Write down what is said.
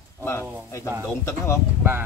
បាទហើយតំដងទឹកហ្នឹងបង។ បាទ។